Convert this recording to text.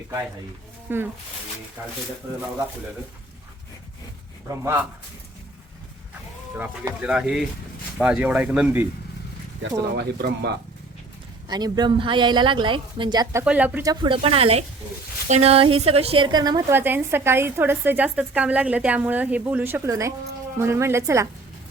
काय आहे? आणि काल त्याच्यात नाव दाखवलेलं ब्रह्मा. तर आपण घेतलेला आहे बाजी एवढा एक नंदी, त्याचं नाव आहे ब्रह्मा. आणि ब्रह्मा यायला लागलाय, म्हणजे आता कोल्हापूरच्या पुढं पण आलाय. पण हे सगळं शेअर करणं महत्वाचं आहे आणि सकाळी थोडंसं जास्तच काम लागलं, त्यामुळं हे बोलू शकलो नाही, म्हणून म्हणलं चला.